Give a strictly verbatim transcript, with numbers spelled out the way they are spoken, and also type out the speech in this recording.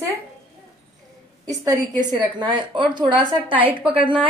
इस तरीके से रखना है और थोड़ा सा टाइट पकड़ना है।